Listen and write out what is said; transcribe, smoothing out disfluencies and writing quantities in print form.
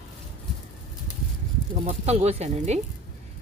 ఇంకా మొత్తం కోసానండి.